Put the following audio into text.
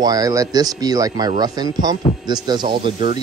Why I let this be like my rough-in pump. This does all the dirty